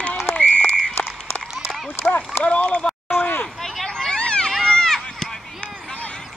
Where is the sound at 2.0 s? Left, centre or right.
Centre.